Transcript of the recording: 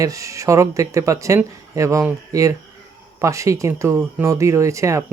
সড়ক দেখতে পাচ্ছেন এবং এর পাশেই কিন্তু নদী রয়েছে।